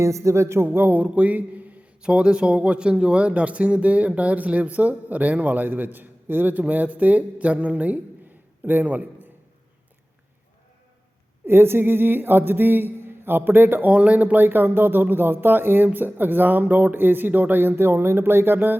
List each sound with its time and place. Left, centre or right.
0.0 s a man's voice: right
11.4 s speech: right
13.9 s speech: right